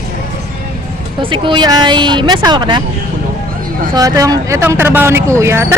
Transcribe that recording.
So si Kuya ay, may asawa ka na? So ito ang trabaho ni Kuya. Tara.